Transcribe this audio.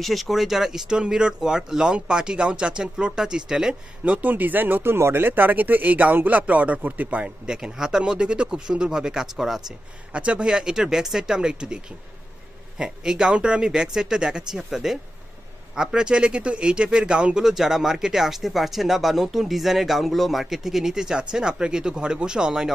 বিশেষ করে যারা stone mirror work long party gown চাচ্ছেন ফ্লোর টাচ স্টাইলের নতুন ডিজাইন নতুন মডেলে, তারা কিন্তু এই গাউনগুলো আপনি অর্ডার করতে পারেন। দেখেন হাতার মধ্যে কিন্তু খুব সুন্দরভাবে কাজ করা আছে। আচ্ছা ভাইয়া, এটার ব্যাক সাইডটা আমরা একটু দেখি। হ্যাঁ, এই গাউনটার আমি ব্যাক সাইডটা দেখাচ্ছি আপনাদের। আপনারা চাইলে কিন্তু এই টাইপের গাউনগুলো যারা মার্কেটে আসতে পারছেন না বা নতুন ডিজাইনের গাউনগুলো মার্কেট থেকে নিতে চাচ্ছেন, আপনারা কিন্তু ঘরে বসে অনলাইনে।